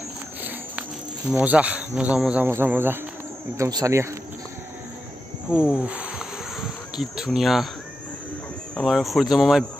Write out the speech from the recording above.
মজা মজা মজা মজা মজা, একদম চালিয়া। কি ধুনীয়া আমাৰ সূৰ্য মামাই।